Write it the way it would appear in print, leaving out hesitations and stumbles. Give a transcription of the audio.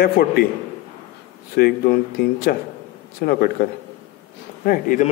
40. So 1 2 3 4, चला cut करा, right. इथं.